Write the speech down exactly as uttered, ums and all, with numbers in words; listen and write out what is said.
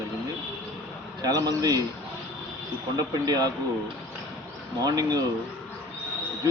జరిగింది. చాలామంది ఈ కొండపిండి ఆకు మార్నింగ్.